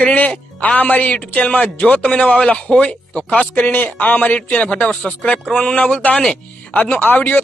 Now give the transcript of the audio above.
કરીને આ અમારી યુટ્યુબ ચેનલમાં જો તમે નવા આવેલા હોય તો ખાસ કરીને આ અમારી યુટ્યુબ ચેનલ ફટાફટ સબસ્ક્રાઇબ કરવાનું ના ભૂલતા અને આજનો આ વિડીયો.